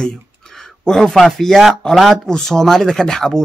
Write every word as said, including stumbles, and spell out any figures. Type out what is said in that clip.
Wuxuu faafiyaa colaad uu Soomaalida ka dhex abuur.